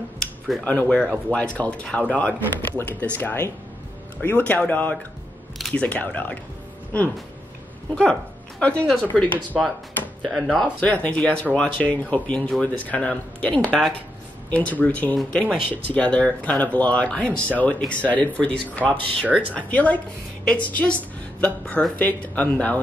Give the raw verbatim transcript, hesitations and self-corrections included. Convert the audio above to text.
If you're unaware of why it's called Cowdog, look at this guy. Are you a cow dog? He's a cow dog. Mm. Okay. I think that's a pretty good spot to end off. So yeah, thank you guys for watching. Hope you enjoyed this kind of getting back into routine, getting my shit together kind of vlog. I am so excited for these cropped shirts. I feel like it's just the perfect amount.